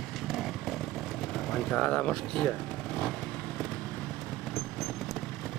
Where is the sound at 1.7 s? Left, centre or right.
Centre.